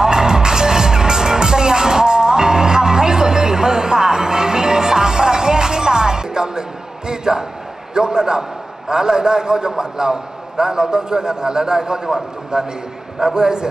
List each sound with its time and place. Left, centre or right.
0.0 s music: right
7.1 s basketball bounce: right
7.9 s a man's voice: right